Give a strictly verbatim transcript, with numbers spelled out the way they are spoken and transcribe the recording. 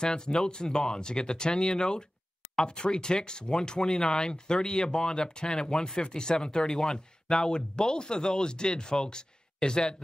Notes and bonds. You get the ten-year note up three ticks, one twenty-nine, thirty-year bond up ten at one fifty-seven thirty-one. Now, what both of those did, folks, is that